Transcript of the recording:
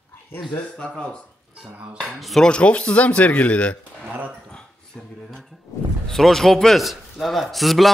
Endi Star House. Siroj Hofiz, siz ham Sergelida. Marat Sergelida aka. Siroj Hofiz, siz bilan.